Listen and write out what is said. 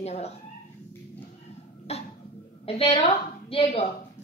È vero? Diego?